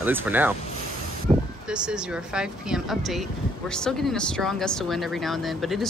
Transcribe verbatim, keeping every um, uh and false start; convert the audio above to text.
At least for now. This is your five P M update. We're still getting a strong gust of wind every now and then, but it is